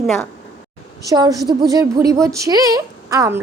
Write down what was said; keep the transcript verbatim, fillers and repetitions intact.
না। সরস্বতী পুজোর ভুরিভোজ সেরে আমরা।